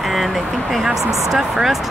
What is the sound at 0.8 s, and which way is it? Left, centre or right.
Speech, centre.